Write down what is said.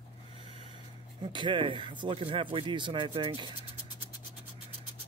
Okay, it's looking halfway decent, I think.